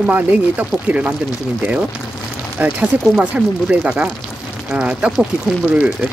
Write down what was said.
고구마 냉이 떡볶이를 만드는 중인데요. 자색 고구마 삶은 물에다가 떡볶이 국물을.